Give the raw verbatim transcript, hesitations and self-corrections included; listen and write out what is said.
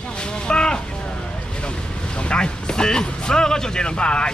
八，来十、十二个就一两百来。